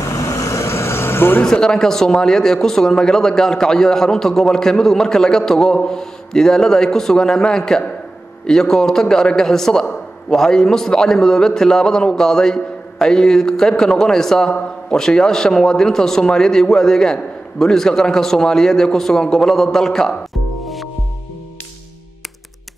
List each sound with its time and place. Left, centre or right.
0.2 s vehicle: left
1.4 s speech: centre
20.6 s music: centre